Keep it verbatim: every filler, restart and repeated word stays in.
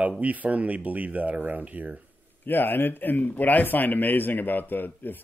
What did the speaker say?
Uh, we firmly believe that around here. Yeah, and it, and what I find amazing about the, if